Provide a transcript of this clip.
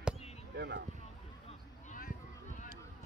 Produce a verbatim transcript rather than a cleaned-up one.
Genau.